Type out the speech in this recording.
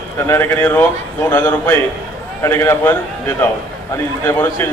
त्यांना या ठिकाणी रोख 2000 रुपये या ठिकाणी आपण देत आहोत आणि त्याबरोबर.